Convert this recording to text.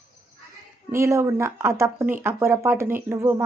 నీలో ఉన్న ఆ తప్పుని, ఆ పొరపాటుని నువ్వు.